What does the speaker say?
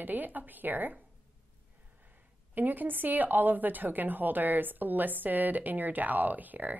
Up here. And you can see all of the token holders listed in your DAO here.